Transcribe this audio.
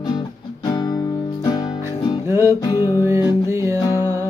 Can look you in the eye.